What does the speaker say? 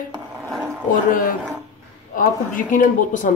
और आपको यकीनन बहुत पसंद।